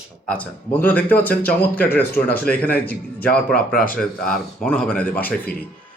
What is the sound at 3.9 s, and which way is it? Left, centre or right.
Speech, centre.